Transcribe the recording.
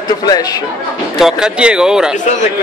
Flash. Tocca a Diego ora.